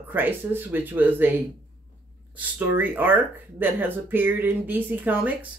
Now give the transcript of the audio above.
Crisis, which was a story arc that has appeared in DC Comics.